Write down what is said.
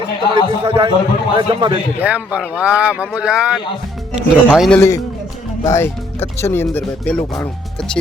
તમારી પીરસા જાય અને જમવા બેસી. એમ પણ વાહ મમુજાન. મિત્રો, ફાઇનલી ભાઈ કચ્છની અંદર ભાઈ પેલું ભાણું કચ્છી.